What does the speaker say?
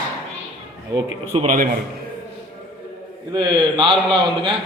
Okay, super. அதே மாதிரி இது நார்மலாக வந்துங்க.